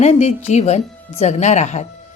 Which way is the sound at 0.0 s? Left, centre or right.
Left.